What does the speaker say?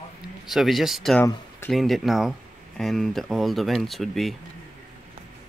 So we just cleaned it now, and all the vents would be.